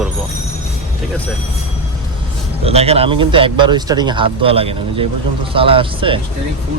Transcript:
করব, ঠিক আছে? তো দেখেন আমি কিন্তু একবারও স্টার্টিং হাত দেওয়া লাগে না, যে এই পর্যন্ত চালা আসছে। স্টিয়ারিং ফুল।